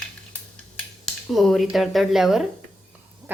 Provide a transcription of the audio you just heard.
मोहरी तडतडल्यावर.